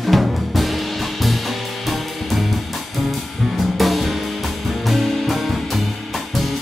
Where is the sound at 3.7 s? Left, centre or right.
Centre.